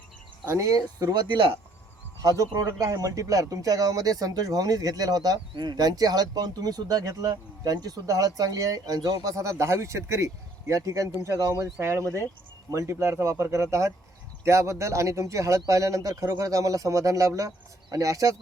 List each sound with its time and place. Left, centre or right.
0.6 s speech: right
2.2 s speech: right